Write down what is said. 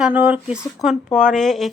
কিছুক্ষণ পরে।